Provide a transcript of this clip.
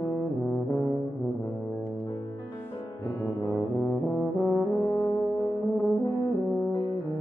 (no speech)